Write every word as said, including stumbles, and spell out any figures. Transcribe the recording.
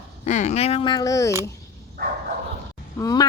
อ่าง่ายมาก ๆ เลย มา